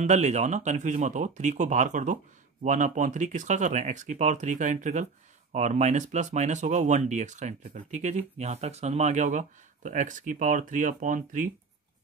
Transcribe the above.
अंदर ले जाओ ना, कंफ्यूज मत हो, 3 को बाहर कर दो, 1/3 किसका कर रहे हैं, एक्स की पावर 3 का इंटीग्रल, और minus plus minus होगा 1 dx का इंटीग्रल। ठीक है जी, यहाँ तक समझ में आ गया होगा। तो x की पावर 3/3।